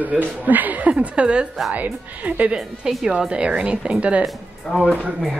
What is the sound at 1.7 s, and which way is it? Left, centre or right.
Speech, right.